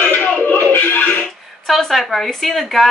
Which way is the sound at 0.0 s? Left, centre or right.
Left.